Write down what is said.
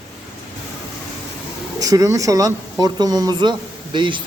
Çürümüş olan hortumumuzu değiştirdik.